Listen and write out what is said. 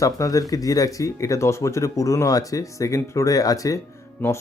আপনাদেরকে দিয়ে রাখছি, এটা 10 বছরের পুরনো আছে, সেকেন্ড ফ্লোরে আছে, 900।